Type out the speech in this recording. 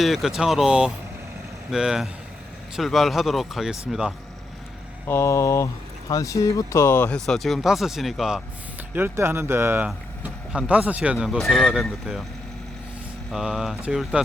거창으로 네, 출발하도록 하겠습니다. 1시부터 해서 지금 5시니까 10대 하는데 한 5시간 정도 소요가 된 것 같아요. 지금 일단.